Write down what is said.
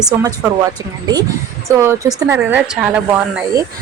So much for watching అండి. So చూస్తున్నారు కదా, చాలా బాగున్నాయి.